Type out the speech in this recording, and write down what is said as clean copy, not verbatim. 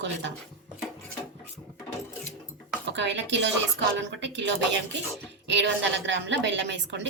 కొలత. ఒకవేళ కిలో చేసుకోవాలనుకుంటే కిలో బియ్యంకి 700 గ్రాముల బెల్లం వేసుకోండి.